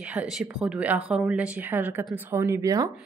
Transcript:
شي produit آخر ولا شي حاجة كتنصحوني بها.